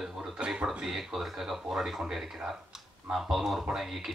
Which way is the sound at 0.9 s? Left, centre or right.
Centre.